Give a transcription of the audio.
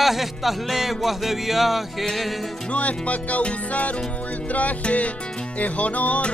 Estas leguas de viaje. No es pa' causar un ultraje, es honor.